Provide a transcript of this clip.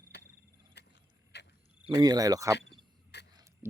ไม่มีอะไรหรอกครับ